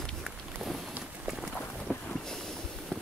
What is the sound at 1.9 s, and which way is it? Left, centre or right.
Boat, centre.